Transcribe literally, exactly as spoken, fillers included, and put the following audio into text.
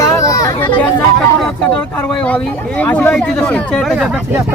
त्यांना कठोरात कठोर कारवाई व्हावी अशी तुमची जशी इच्छा आहे त्याच्यापेक्षा जास्त.